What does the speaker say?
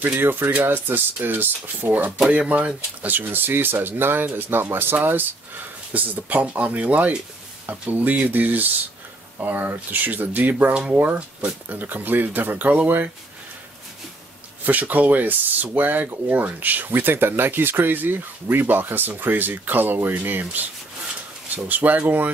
Video for you guys. This is for a buddy of mine. As you can see, size 9 is not my size. This is the Pump Omnilite. I believe these are the shoes that D Brown wore, but in a completely different colorway. Official colorway is Swag Orange. We think that Nike's crazy. Reebok has some crazy colorway names. So Swag Orange.